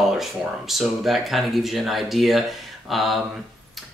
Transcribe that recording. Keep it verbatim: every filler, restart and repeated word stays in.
for them. So that kind of gives you an idea. Um,